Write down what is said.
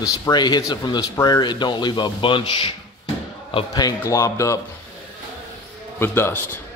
The spray hits it from the sprayer, it don't leave a bunch of paint globbed up with dust.